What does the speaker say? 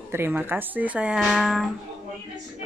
Terima kasih, sayang.